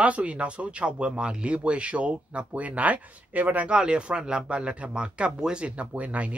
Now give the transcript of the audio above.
ဆိုရင်နောက်ဆုံး6ပွဲမှာ4ပွဲရှုံး2ပွဲနိုင်။ Everton ကလည်း Frank Lampard လက်ထက်မှာကပ်ပွဲစဉ်2ပွဲနိုင်တယ်။